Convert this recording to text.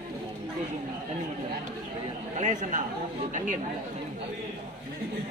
கலேசண்ணா, தண்ணி.